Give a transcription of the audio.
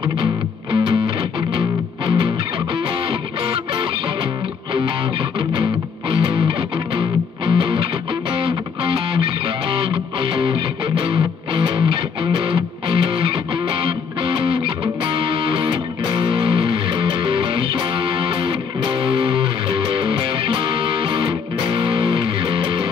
(no speech)